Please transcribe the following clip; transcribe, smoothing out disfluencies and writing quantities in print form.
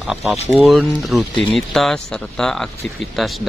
Apapun rutinitas serta aktivitas.